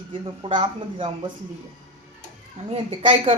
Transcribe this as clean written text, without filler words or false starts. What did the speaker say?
तिथून कुठं आतमध्ये जाऊन बसली. मी म्हणते काय कर.